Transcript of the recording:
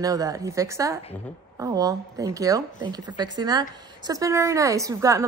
Know that. He fixed that? Mm-hmm. Oh, well, thank you. Thank you for fixing that. So it's been very nice. We've gotten